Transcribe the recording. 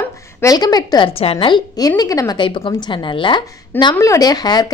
Welcome back to our channel. இன்றைக்கி நம்ம கைப்பக்கம் சேனலில் நம்மளுடைய ஹேர்